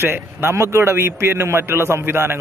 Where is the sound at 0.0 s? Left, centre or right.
Right.